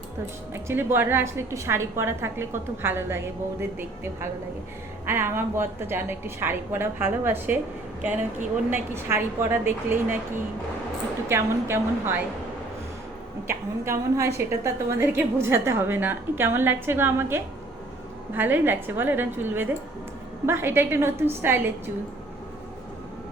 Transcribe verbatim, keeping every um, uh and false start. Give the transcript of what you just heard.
তো অ্যাকচুয়ালি বররা আসলে একটু শাড়ি পরা থাকলে কত ভালো লাগে, বউদের দেখতে ভালো লাগে। আর আমার বর তো জানো একটু শাড়ি পরা ভালোবাসে, কেন কি ওর নাকি শাড়ি পরা দেখলেই নাকি একটু কেমন কেমন হয়, কেমন কেমন হয় সেটা তো তোমাদেরকে বোঝাতে হবে না। কেমন লাগছে গো আমাকে? ভালোই লাগছে বলো, এরকম চুল বেঁধে। বাহ, এটা একটা নতুন স্টাইলের চুল।